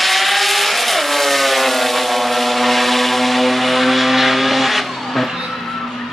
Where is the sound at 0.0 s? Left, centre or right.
Centre.